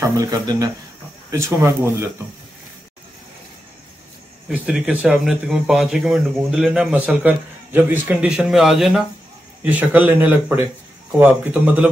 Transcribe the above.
शामिल कर देना है। इसको मैं गूंद लेता हूँ। इस तरीके से आपने तकरीबन 5-1 मिनट गूंद लेना है मसल कर। जब इस कंडीशन में आ जाए ना, ये शक्ल लेने लग पड़े कबाब की, तो मतलब।